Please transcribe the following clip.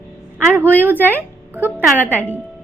আর হয়েও যায় খুব তাড়াতাড়ি।